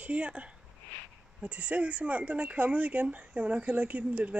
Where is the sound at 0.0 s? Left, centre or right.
Right.